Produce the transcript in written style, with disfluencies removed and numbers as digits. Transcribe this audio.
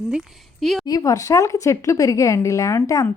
ఈ వర్షాలకి చెట్లు పెరిగాయండి, లేదంటే అంత.